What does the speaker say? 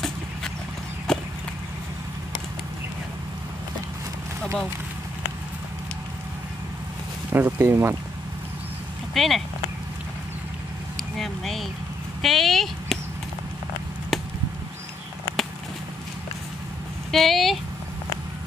Bầu bầu. Nó rất kỳ mạnh. Ok này. Nhằm này. Kỳ. Kỳ.